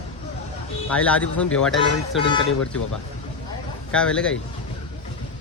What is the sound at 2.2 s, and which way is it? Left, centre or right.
Speech, centre.